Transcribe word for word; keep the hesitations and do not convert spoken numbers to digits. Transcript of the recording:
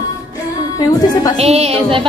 Me gusta ese pasito. Eh, ese.